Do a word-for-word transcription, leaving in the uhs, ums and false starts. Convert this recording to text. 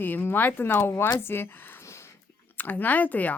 Майте на увазі, знаєте як?